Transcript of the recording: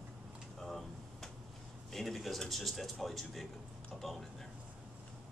Mainly because it's just, that's probably too big a bone in there.